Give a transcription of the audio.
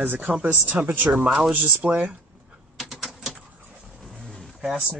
Has a compass, temperature, mileage display. Passenger